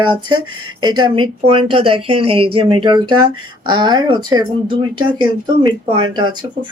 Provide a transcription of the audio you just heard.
আছে। এটা মিড পয়েন্টটা দেখেন, এই যে মিডলটা, আর হচ্ছে এরকম দুইটা কিন্তু মিড পয়েন্ট আছে, খুব।